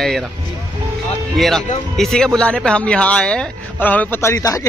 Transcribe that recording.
ये रहा, इसी के बुलाने पे हम यहाँ आए हैं और हमें पता नहीं था कि।